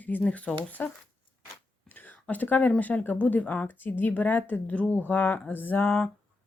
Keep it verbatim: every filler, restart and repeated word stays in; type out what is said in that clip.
Різних соусах. Ось така вермишелька буде в акції. Дві берете, друга за.